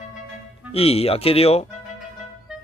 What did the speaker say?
いい？開けるよ。